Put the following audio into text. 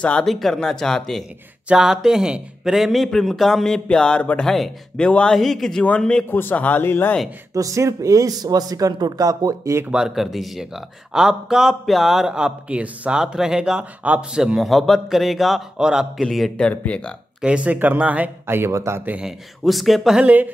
शादी करना चाहते हैं, प्रेमी प्रेमिका में प्यार बढ़ाएं, वैवाहिक जीवन में खुशहाली लाएं, तो सिर्फ इस वशीकरण टोटका को एक बार कर दीजिएगा। आपका प्यार आपके साथ रहेगा, आपसे मोहब्बत करेगा और आपके लिए तड़पेगा। कैसे करना है आइए बताते हैं। उसके पहले